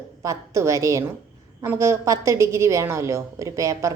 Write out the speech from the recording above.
10 വരെയാണ്. നമുക്ക് 10 ഡിഗ്രി വേണമല്ലോ ഒരു പേപ്പർ.